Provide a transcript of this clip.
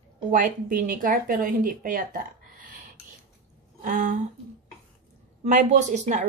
White vinegar, pero hindi pa yata. My boss is not.